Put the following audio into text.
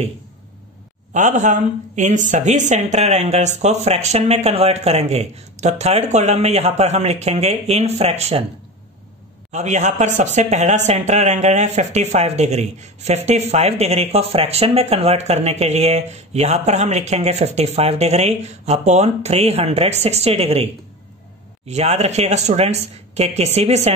अब हम इन सभी सेंट्रल एंगल्स को फ्रैक्शन में कन्वर्ट करेंगे, तो थर्ड कॉलम में यहाँ पर हम लिखेंगे इन फ्रैक्शन। अब यहाँ पर सबसे पहला सेंट्रल एंगल है 55 डिग्री। 55 डिग्री को फ्रैक्शन में कन्वर्ट करने के लिए यहाँ पर हम लिखेंगे 55 degree upon 360 degree. याद रखिएगा स्टूडेंट्स कि किसी भी